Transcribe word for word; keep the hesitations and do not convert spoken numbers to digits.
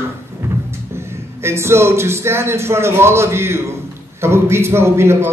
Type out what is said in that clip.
And so to stand in front of all of you तपाईँको बिचमा उभिन।